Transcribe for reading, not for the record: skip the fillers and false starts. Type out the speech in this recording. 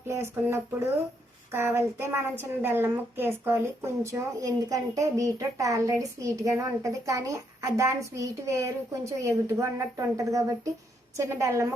వేసుకున్నప్పుడు కావాలితే మనం చిన్న బెల్లం ముక్క వేసుకోవాలి కొంచెం, ఎందుకంటే బీట్రూట్ ఆల్రెడీ స్వీట్గానే ఉంటుంది, కానీ దాని స్వీట్ వేరు, కొంచెం ఎగుటుగా ఉన్నట్టు ఉంటుంది కాబట్టి చిన్న బెల్లం.